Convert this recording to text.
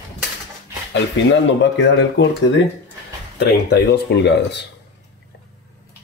Al final nos va a quedar el corte de 32 pulgadas.